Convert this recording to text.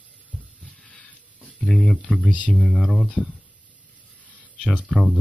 Привет, прогрессивный народ. Сейчас, правда,